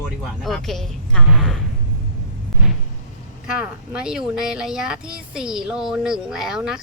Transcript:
ดีกว่านะครับ โอเคค่ะ ค่ะ มาอยู่ในระยะที่4โล1แล้วนะ